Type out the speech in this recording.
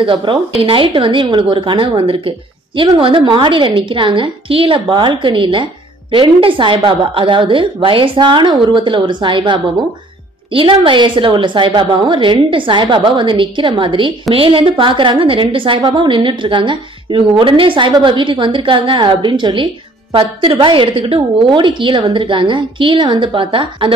அதுக்கப்புறம் நைட்டு வந்து இவங்களுக்கு ஒரு கனவு வந்திருக்கு. இவங்க வந்து மாடியில நிக்கிறாங்க. கீழே பால்கனியில ரெண்டு சாய்பாபா, அதாவது வயசான உருவத்துல ஒரு சாய்பாபாவும் இளம் வயசுல உள்ள சாய்பாபாவும் ரெண்டு சாய்பாபா வந்து நிக்கிற மாதிரி மேல இருந்து பாக்குறாங்க. அந்த ரெண்டு சாய்பாபாவும் நின்னுட்டு இருக்காங்க. இவங்க உடனே சாய்பாபா வீட்டுக்கு வந்திருக்காங்க அப்படின்னு சொல்லி 10 ரூபாய் எடுத்துக்கிட்டு ஓடி கீழே வந்திருக்காங்க. கீழே வந்து பார்த்தா அந்த